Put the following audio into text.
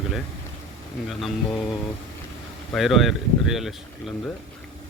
இங்கே நம்ம பைரவா ரியல் எஸ்டேட்லேருந்து.